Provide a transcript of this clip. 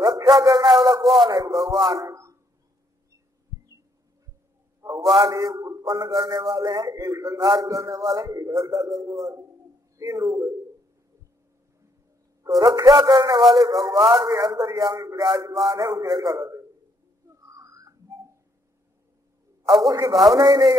रक्षा करने वाला कौन है? भगवान है। भगवान एक उत्पन्न करने वाले हैं, एक संहार करने वाले, एक रक्षा करने वाले, तीन रूप है। तो रक्षा करने वाले भगवान भी अंतर्यामी विराजमान है, उसकी रक्षा करते हैं। अब उसकी भावना ही नहीं।